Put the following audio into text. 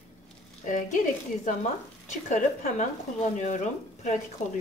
Gerektiği zaman çıkarıp hemen kullanıyorum. Pratik oluyor.